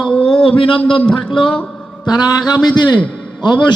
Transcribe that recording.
অভিনন্দন থাকলো। তারা আগামী দিনে অবশ্যই।